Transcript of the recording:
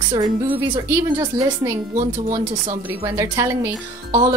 Or in movies, or even just listening one-to-one to somebody when they're telling me all